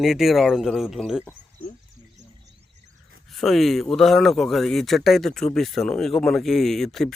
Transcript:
నీట్గా రావడం జరుగుతుంది. సో ఈ ఉదాహరణకు ఒక ఈ చెట్టు అయితే చూపిస్తాను. ఇగో మనకి ఈ త్రిప్స్.